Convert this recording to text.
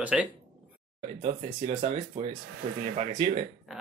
Lo sé. Entonces, si lo sabes, pues dime para qué sirve.